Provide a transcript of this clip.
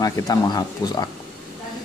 Kita menghapus akun.